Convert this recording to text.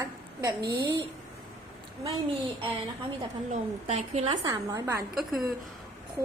แบบนี้ ไม่มีแอร์นะคะ มีแต่พัดลม แต่คืนละ 300 บาทก็คือ